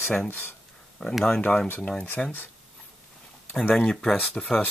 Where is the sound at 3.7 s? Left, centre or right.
Centre.